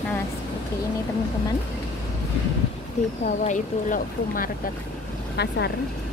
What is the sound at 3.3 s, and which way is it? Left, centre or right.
Speech, left.